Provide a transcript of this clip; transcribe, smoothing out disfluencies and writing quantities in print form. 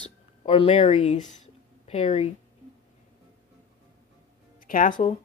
Or Mary's Perry Castle.